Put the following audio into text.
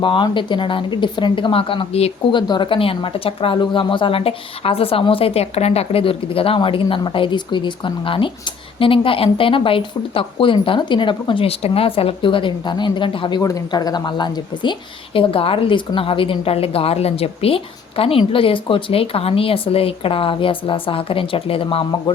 బాగుంటాయి తినడానికి, డిఫరెంట్గా నాకు ఎక్కువగా దొరకని అనమాట. చక్రాలు, సమోసాలు అంటే అసలు సమోసా అయితే ఎక్కడంటే అక్కడే దొరికింది కదా. ఆమె అడిగింది అనమాట, అవి తీసుకో ఇది తీసుకోని. కానీ నేను ఇంకా ఎంతైనా బయట ఫుడ్ తక్కువ తింటాను, తినేటప్పుడు కొంచెం ఇష్టంగా సెలెక్టివ్గా తింటాను, ఎందుకంటే హవి కూడా తింటాడు కదా మళ్ళీ అని చెప్పేసి. ఇక గారెలు తీసుకున్న, హవి తింటాడులే గారెలు అని చెప్పి, కానీ ఇంట్లో చేసుకోవచ్చులే. కానీ అసలు ఇక్కడ అవి అసలు సహకరించట్లేదు. మా అమ్మకు కూడా.